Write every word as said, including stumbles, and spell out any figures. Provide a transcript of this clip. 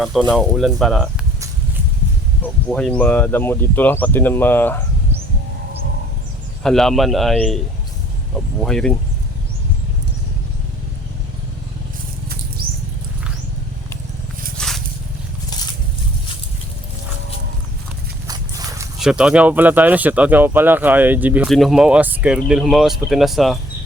Ito na ulan para mabuhay yung mga damo dito, no? Pati ng mga halaman ay mabuhay rin. Shout out nga po pala tayo, no? Shout out nga po pala kay G B Gino Humawas, kay Rodel Humawas, pati na sa